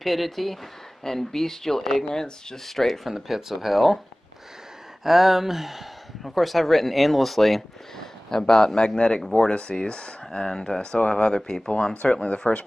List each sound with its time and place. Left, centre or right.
0.0 s speech: centre
5.0 s speech: centre
11.9 s speech: left